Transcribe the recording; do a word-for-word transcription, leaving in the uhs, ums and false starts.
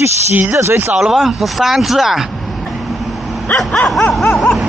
去洗热水澡了吗？这三只啊。